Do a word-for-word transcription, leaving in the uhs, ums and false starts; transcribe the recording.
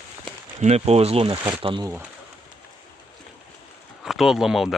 Не повезло, не фартануло. Хто одламав?